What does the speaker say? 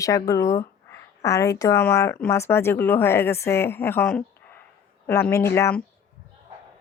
শাকগুলো। আর এই তো আমার মাছ ভাজিগুলো হয়ে গেছে, এখন নামিয়ে নিলাম।